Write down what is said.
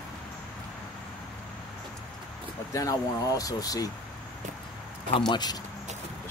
But then I want to also see how much the